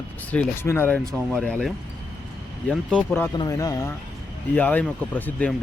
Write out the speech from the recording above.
శ్రీ లక్ష్మీనారాయణ స్వామివారి ఆలయం. ఎంతో పురాతనమైన ఈ ఆలయం యొక్క ప్రసిద్ధి ఏమిటంటే.